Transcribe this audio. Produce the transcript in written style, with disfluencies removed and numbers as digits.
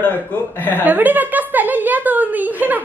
എവിടെ വെക്കാൻ സ്ഥലമില്ല തോന്നി. ഇങ്ങനെ.